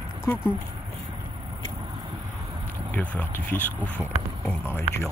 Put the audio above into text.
Coucou. Et le feu d'artifice au fond. On va réduire.